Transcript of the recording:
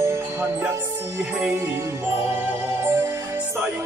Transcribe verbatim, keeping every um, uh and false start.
盼一絲希望。世。